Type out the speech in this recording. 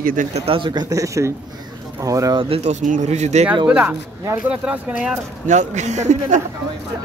دلته تاسو کتلی شئ. اور دلته اوس مونږ وریجې دیګ له یار ګله تراس کنه یار.